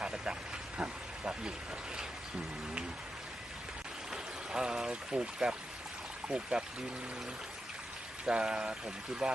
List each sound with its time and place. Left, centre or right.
0.8 s a sound: right
4.1 s pour: centre
6.2 s speech: right
8.2 s speech: centre